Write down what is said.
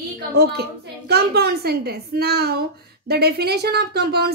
Okay, compound sentence. Now the definition of compound.